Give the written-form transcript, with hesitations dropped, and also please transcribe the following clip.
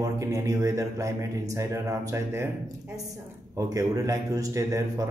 Work in any weather, climate, inside or outside there? Yes, sir. Okay, would you like to stay there for